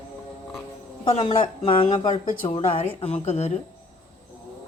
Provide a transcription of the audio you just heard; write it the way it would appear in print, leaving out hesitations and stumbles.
അപ്പോൾ നമ്മൾ മാങ്ങ പൾപ്പ് ചൂടാറി നമുക്കിതൊരു